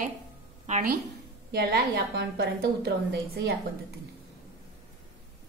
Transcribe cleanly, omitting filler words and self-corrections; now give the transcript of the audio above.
आणि याला या पॉइंटपर्यंत उतरवून द्यायचं या पद्धतीने.